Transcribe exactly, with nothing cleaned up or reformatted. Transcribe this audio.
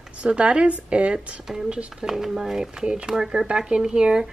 So that is it. I am just putting my page marker back in here.